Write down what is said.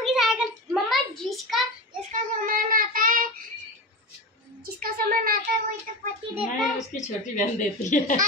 Cycle मम्मा जिसका सामान आता है, जिसका सामान आता है वही तो पति देता है। नहीं, उसकी छोटी बहन देती है।